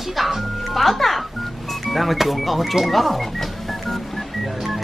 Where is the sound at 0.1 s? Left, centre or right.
Centre.